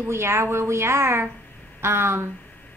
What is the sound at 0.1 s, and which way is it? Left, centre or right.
A woman's voice, right.